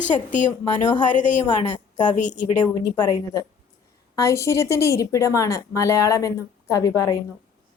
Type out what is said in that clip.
ശക്തിയും മനോഹാരിതയുമാണ് കവി ഇവിടെ ഊന്നിപ്പറയുന്നത്. ഐശ്വര്യത്തിന്റെ ഇരിപ്പിടമാണ് മലയാളമെന്നും കവി പറയുന്നു.